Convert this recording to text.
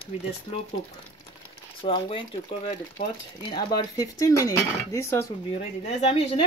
With the slow cook. So I'm going to cover the pot. In about 15 minutes, this sauce will be ready. Les amis, je n'ai